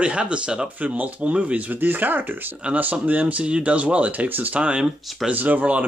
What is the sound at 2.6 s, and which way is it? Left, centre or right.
Speech, right.